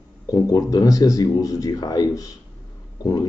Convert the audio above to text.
Concordâncias e uso de raios com